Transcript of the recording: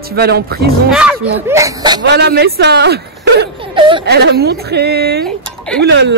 Tu vas aller en prison si tu montres. Voilà, mais ça. Elle a montré. Ouh là là.